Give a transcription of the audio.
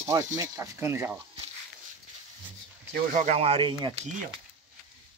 Olha como é que tá ficando já, ó. Aqui eu vou jogar uma areinha aqui, ó.